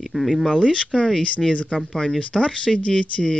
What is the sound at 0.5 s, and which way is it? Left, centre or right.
Speech, left.